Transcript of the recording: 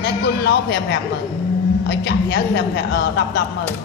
តែគុណឡ5 50000ឲ្យចាក់ក្រៅ5 10 10ម៉ឺន។